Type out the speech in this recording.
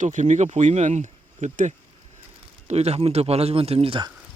또 개미가 보이면 그때 또 이래 한번 더 발라주면 됩니다.